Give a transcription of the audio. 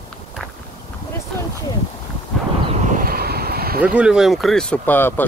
Крысунчик. Выгуливаем крысу по